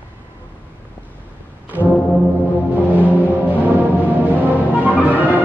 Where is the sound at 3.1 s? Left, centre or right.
Right.